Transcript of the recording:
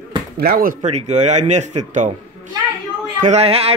That was pretty good. I missed it though. Yeah, you Because I